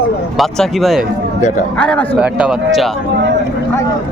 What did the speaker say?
বাচ্চা কি ভাই? বেটা। একটা বাচ্চা।